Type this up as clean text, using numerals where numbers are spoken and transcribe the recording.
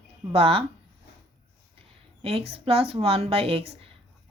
বা x plus one by x।